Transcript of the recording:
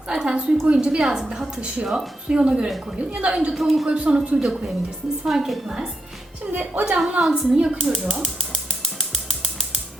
Zaten suyu koyunca birazcık daha taşıyor. Suyu ona göre koyun. Ya da önce tavuğu koyup sonra suyu da koyabilirsiniz. Fark etmez. Şimdi ocağımın altını yakıyorum.